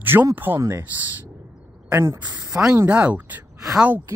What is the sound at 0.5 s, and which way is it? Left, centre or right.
Speech, right.